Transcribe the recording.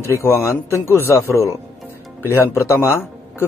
Menteri Kewangan Tengku Zafrul. Pilihan pertama,